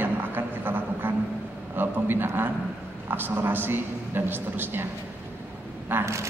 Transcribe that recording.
Yang akan kita lakukan pembinaan, akselerasi, dan seterusnya. Nah,